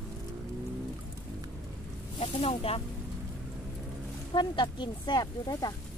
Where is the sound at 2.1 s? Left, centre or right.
Left.